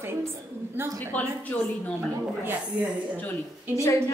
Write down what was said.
No, we call it choli normally. Yeah. Choli. In